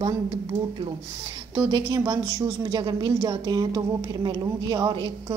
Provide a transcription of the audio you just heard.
बंद बूट लूँ। तो देखें बंद शूज़ मुझे अगर मिल जाते हैं तो वो फिर मैं लूँगी। और एक।